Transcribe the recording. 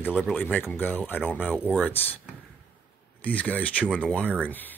Deliberately make them go, I don't know. Or it's these guys chewing the wiring.